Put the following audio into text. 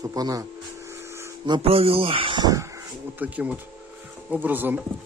Чтобы она направила вот таким вот образом.